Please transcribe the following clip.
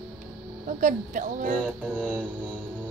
I'm a good builder.